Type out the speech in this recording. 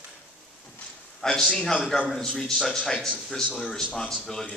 I've seen how the government has reached such heights of fiscal irresponsibility.